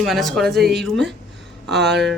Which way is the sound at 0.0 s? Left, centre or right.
Centre.